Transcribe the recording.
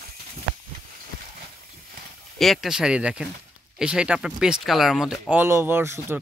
এই একটা শাড়ি দেখেন, এই শাড়িটা আপনার পেস্ট কালারের মধ্যে অল ওভার সুতোর।